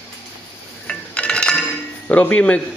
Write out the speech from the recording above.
Robimy.